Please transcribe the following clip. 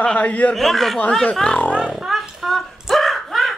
Here comes the monster.